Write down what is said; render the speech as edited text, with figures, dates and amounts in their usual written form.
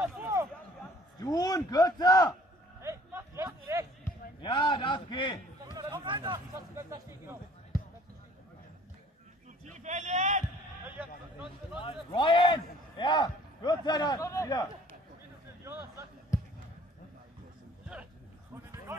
Jun, kürzer! Ja, da ist okay. Ryan! Ja, kürzer dann! Wieder!